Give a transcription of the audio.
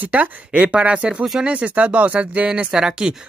Para hacer fusiones, estas babosas deben estar aquí.